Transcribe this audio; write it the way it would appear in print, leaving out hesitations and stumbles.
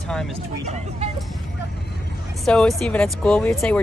Time is twee time. So, Steven, at school we would say we're